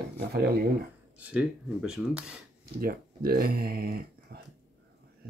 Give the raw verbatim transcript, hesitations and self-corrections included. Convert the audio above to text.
No ha fallado ni una. Sí, impresionante. Ya. Eh,